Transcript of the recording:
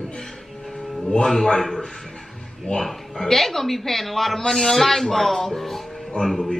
One light working. One. They gonna be paying a lot of money on light bulbs. Bro. Unbelievable.